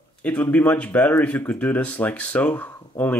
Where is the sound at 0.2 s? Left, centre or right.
Centre.